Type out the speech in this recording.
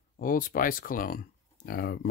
Old Spice cologne.